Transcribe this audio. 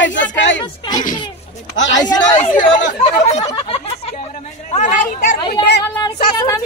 Subscribe. ऐसी ना ऐसी वाला। और इधर ससुर।